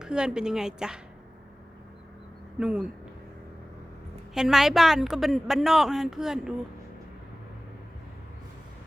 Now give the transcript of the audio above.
พื่อนเป็นยังไงจ๊ะ นู่น เห็นไหมบ้านก็เป็นบ้านนอกนะเพื่อนดู